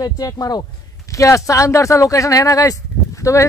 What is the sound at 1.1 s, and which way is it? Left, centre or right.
A man's voice, left.